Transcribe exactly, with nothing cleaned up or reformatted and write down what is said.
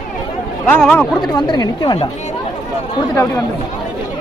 வாங்க வாங்க, கொடுத்துட்டு வந்துருங்க, நிற்க வேண்டாம். கொடுத்துட்டு அப்படி வந்துருங்க.